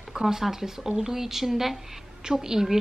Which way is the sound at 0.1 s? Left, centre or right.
Centre.